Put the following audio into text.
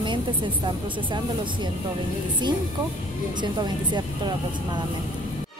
Se están procesando los 125, 127 aproximadamente.